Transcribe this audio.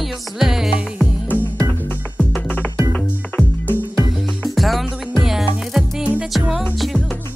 Your slave. Come with me, I need the thing that you want you.